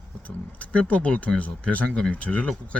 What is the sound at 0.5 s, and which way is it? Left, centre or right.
Speech, centre.